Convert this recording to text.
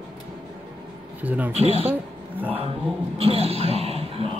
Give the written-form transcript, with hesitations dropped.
Is it on replay?